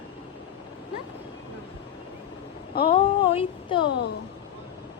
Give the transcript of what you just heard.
না? ও, ওই তো।